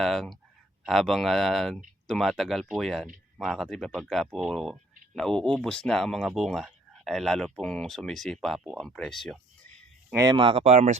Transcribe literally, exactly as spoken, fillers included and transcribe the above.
Habang uh, tumatagal po yan, mga katribya, pagka po nauubos na ang mga bunga, ay lalo pong sumisipa po ang presyo. Ngayon mga ka-farmers,